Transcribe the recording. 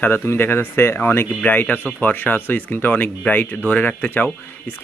সাদা, তুমি দেখা যাচ্ছে অনেক ব্রাইট আছো, ফর্সা আছো, স্কিনটা অনেক ব্রাইট ধরে রাখতে চাও।